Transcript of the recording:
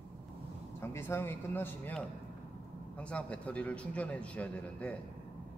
장비 사용이 끝나시면 항상 배터리를 충전해 주셔야 되는데,